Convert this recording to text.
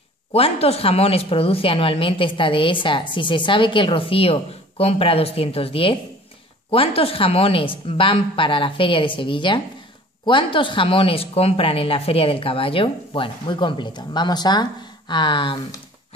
¿Cuántos jamones produce anualmente esta dehesa si se sabe que el Rocío compra 210? ¿Cuántos jamones van para la Feria de Sevilla? ¿Cuántos jamones compran en la Feria del Caballo? Bueno, muy completo. Vamos a